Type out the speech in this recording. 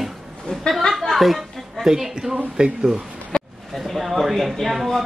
Take two. Take two. Ito pa, 4.